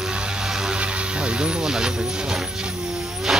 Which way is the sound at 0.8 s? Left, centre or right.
Centre.